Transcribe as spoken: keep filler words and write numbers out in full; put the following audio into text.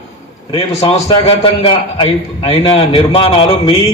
రేపు సంస్థాగతంగా అయి అయిన నిర్మాణాలు మీ.